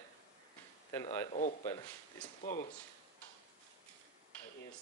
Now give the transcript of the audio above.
Then I open these bolts. I